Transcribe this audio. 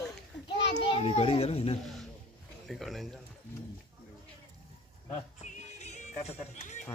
Recording चालू है ना? रिकॉर्डिंग चालू। काटो, काटो।